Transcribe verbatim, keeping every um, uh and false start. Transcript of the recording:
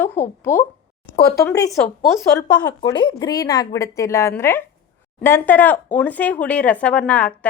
ಉಪ್ಪು, ಕೊತ್ತಂಬರಿ ಸೊಪ್ಪು ಸ್ವಲ್ಪ ಹಾಕ್ಕೊಳ್ಳಿ, ಗ್ರೀನ್ ಆಗಿಬಿಡುತ್ತಿಲ್ಲ ಅಂದರೆ. ನಂತರ ಹುಣಸೆ ಹುಳಿ ರಸವನ್ನು ಹಾಕ್ತಾ.